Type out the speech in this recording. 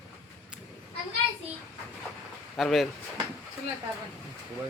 আমি খাইছি। পারবেন? শুনে পারবেন।